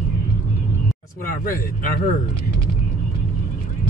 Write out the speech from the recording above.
That's what I read. I heard.